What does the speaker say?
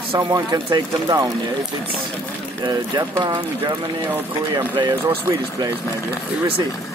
Someone can take them down, yeah, if it's Japan, Germany or Korean players or Swedish players maybe. We will see.